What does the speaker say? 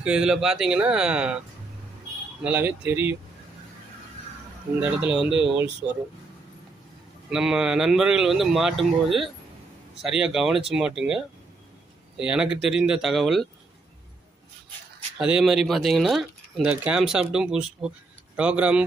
இதில் பார்த்தீங்கன்னா நல்லாவே தெரியும், இந்த இடத்துல வந்து ஹோல்ஸ் வரும். நம்ம நண்பர்கள் வந்து மாட்டும்போது சரியாக கவனித்து மாட்டுங்க, எனக்கு தெரிந்த தகவல். அதே மாதிரி பார்த்தீங்கன்னா இந்த கேம் சாஃப்ட்டும் புஷ் ப்ரோக்ராமும்.